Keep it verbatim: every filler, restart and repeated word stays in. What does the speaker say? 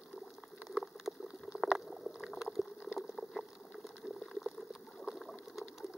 (no speech)